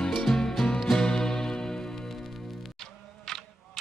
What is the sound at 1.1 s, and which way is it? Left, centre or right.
Music, centre.